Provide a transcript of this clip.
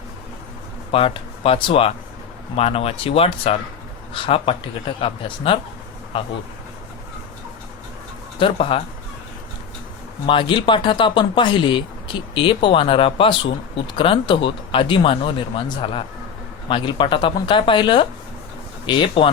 पाठ पाचवा, मानवाची वाटचाल हा पाठ्यघटक अभ्यासणार आहोत. तर पहा, मागील पाठात आपण पाहिले की एप वानरापासून उत्क्रांत होत आदिमानव निर्माण झाला. मागील पाठात आपण काय पाहिलं? एप.